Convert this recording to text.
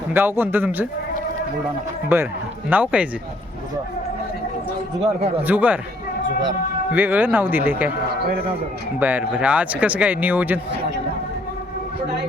गाव कोणतं तुमचं? बर, नाव काय? जुगार. वेगळं नाव दिले काय? बर बर. आज कसं काय नियोजन?